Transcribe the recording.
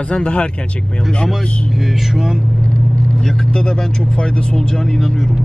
Bazen daha erken çekmeye alışıyoruz. Ama şu an yakıtta da ben çok faydası olacağını inanıyorum.